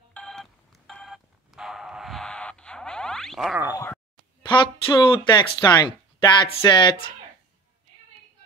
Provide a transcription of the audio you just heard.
Part 2 next time. That's it.